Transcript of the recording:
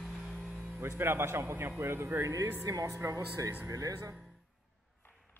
Vou esperar baixar um pouquinho a poeira do verniz e mostro pra vocês, beleza?